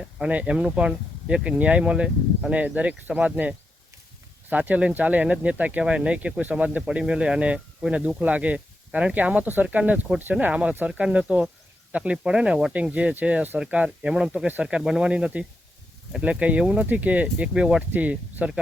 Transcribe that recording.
અને એમનું પણ એક ન્યાય મળે અને દરેક સમાજને સાથે લઈને ચાલે એને જ નેતા કહેવાય, નહીં કે કોઈ સમાજને પડી મેલે અને કોઈને દુઃખ લાગે. કારણ કે આમાં તો સરકારને જ ખોટ છે ને, આમાં સરકારને તો તકલીફ પડે ને. વોટિંગ જે છે સરકાર એમણે તો કંઈ સરકાર બનવાની નથી, એટલે કંઈ એવું નથી કે એક બે વોટથી સરકાર.